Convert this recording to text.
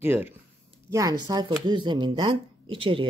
diyorum. Yani sayfa düzleminden içeriye.